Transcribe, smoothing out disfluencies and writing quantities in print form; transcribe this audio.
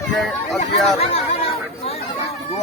আজিয়ার।